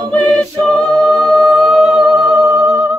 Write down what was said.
Mwisho.